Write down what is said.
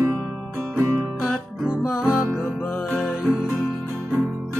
At gumagabay.